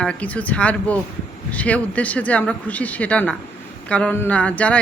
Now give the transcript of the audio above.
কিছু ছাড়বো সে উদ্দেশ্যে যে আমরা খুশি সেটা না, কারণ যারা।